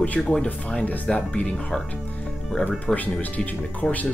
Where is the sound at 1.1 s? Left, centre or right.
Left.